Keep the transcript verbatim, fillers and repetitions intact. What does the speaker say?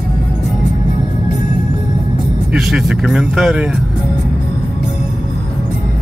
Пишите комментарии.